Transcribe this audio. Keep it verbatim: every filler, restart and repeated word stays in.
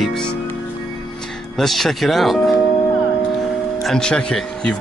Let's check it out. And check it, you've